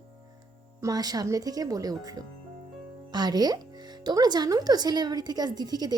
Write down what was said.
মা সামনে থেকে বলে উঠল, আরে তোমরা জানোই তো ছেলের বাড়ি থেকে আজ দিদিকে।